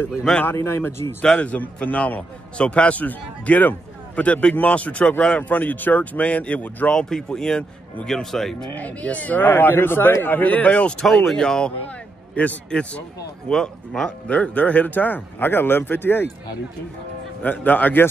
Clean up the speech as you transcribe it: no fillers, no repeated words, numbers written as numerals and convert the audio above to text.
In the mighty name of Jesus. That is phenomenal. So, pastors, get them. Put that big monster truck right out in front of your church, man. It will draw people in and we'll get them saved. Amen. Yes, sir. I hear the bells tolling, y'all. They're ahead of time. I got 11:58. I do too. I guess.